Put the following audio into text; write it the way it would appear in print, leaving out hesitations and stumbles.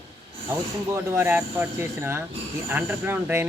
Housing board వారు ఏర్పాటు చేసిన ఈ under ground drainage.